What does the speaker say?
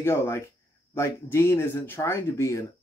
Go. Like Dean isn't trying to be an